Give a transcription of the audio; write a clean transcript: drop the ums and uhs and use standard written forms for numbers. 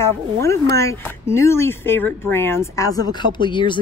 Have one of my newly favorite brands as of a couple years